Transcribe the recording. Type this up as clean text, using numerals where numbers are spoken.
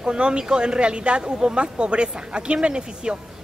Económico, en realidad hubo más pobreza. ¿A quién benefició?